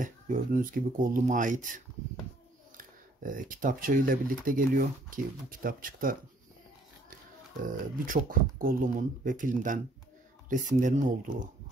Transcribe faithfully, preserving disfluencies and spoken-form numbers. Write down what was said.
Gördüğünüz gibi Gollum'a ait e, kitapçığıyla birlikte geliyor ki bu kitapçıkta e, birçok Gollum'un ve filmden resimlerin olduğu.